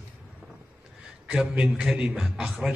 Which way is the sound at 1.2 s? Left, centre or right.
Centre.